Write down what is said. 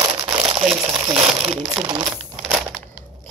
Let me stop playing and get into this.